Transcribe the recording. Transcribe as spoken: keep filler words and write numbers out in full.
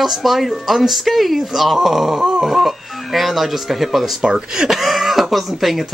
By unscathed! Oh! And I just got hit by the spark. I wasn't paying attention.